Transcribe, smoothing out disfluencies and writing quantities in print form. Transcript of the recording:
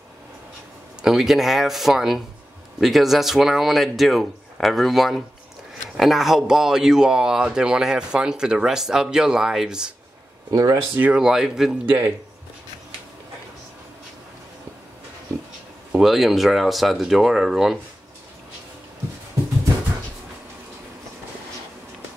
And we can have fun, because that's what I want to do, everyone. And I hope all you all out there want to have fun for the rest of your lives. And the rest of your life and day. William's right outside the door, everyone.